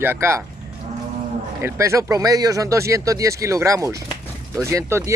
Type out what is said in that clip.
Boyacá. El peso promedio son 210 kilogramos. 210.